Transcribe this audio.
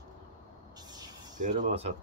Derman.